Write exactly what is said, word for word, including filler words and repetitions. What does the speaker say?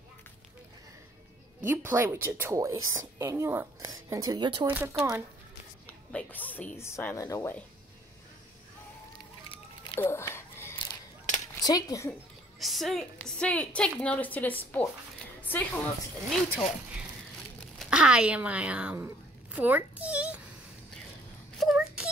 You play with your toys, and you until your toys are gone. Blake sees silent away. Ugh. Take, say, say, take notice to this sport. Say hello to the new toy. I am I, um, Forky? Forky?